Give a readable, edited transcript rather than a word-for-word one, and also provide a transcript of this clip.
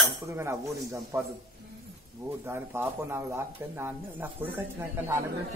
చంపుదు కానీ అవ్వో నేను చంపదు. ఓ దాని పాపం నాకు తాకితే నా కొడుకు వచ్చినాక నాన్న.